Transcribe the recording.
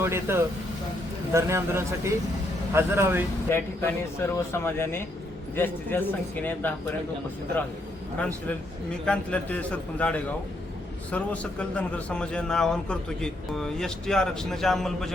येथं धरणे आंदोलनासाठी हजर व्हावे. त्या ठिकाणी सर्व समाजाने जास्तीत जास्त संख्येने 10पर्यंत उपस्थित राहावे. मी कांतीलाल टिळे, सरपंच, आडेगाव. सर्व सकल धनगर समाज यांना आवाहन करतो की ST आरक्षणाच्या अंमलबजावणी.